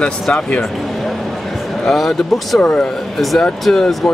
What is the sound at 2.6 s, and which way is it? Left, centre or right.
Speech, centre.